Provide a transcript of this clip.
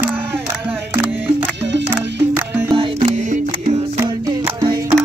मायालाई भेटियो सोल्टी बुढैमा, भेटियो सोल्टी बुढैमा।